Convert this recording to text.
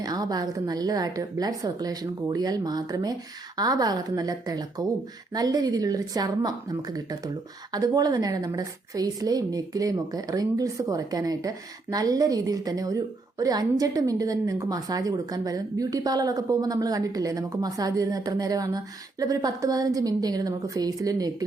ആ ഭാഗത്ത് നല്ലതായിട്ട് ബ്ലഡ് സർക്കുലേഷൻ കൂടിയാൽ മാത്രമേ ആ ഭാഗത്ത് നല്ല തിളക്കവും നല്ല രീതിയിലുള്ളൊരു ചർമ്മം നമുക്ക് കിട്ടത്തുള്ളൂ. അതുപോലെ തന്നെയാണ് നമ്മുടെ ഫേസിലെയും നെക്കിലെയും ഒക്കെ റിങ്കിൾസ് കുറയ്ക്കാനായിട്ട് നല്ല രീതിയിൽ തന്നെ ഒരു 5-8 മിനിറ്റ് തന്നെ നിങ്ങൾക്ക് മസാജ് കൊടുക്കാൻ പറ്റും. ബ്യൂട്ടി പാർലറൊക്കെ പോകുമ്പോൾ നമ്മൾ കണ്ടിട്ടില്ലേ, നമുക്ക് മസാജ് തരുന്ന എത്ര നേരമാണ്? ചിലപ്പോൾ ഒരു 10-15 മിനിറ്റെങ്കിലും നമുക്ക് ഫേസിലും നെക്കിലും.